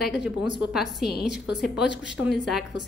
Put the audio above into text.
Entrega de bônus para o paciente, que você pode customizar, que você